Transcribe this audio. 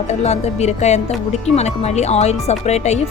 వాటర్లో అంతా బీరకాయ అంతా ఉడికి మనకు మళ్ళీ ఆయిల్ సపరేట్ అయ్యి.